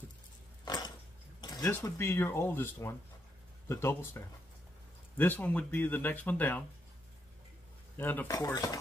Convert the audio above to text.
This would be your oldest one, the double stand. This one would be the next one down. And of course,